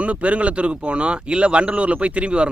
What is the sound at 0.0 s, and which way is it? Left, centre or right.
Speech, right.